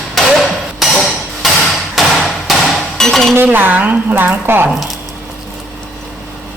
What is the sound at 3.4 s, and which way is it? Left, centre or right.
A woman's voice, right.